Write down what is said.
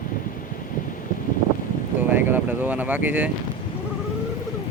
તો હવે આગળ આપણે જોવાના બાકી છે.